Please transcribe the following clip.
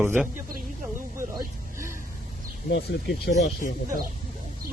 Да? Сьогодні приїхали вбирати. Наслідки вчорашнього, так?